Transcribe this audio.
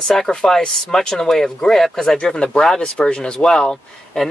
Sacrifice much in the way of grip, because I've driven the Brabus version as well, and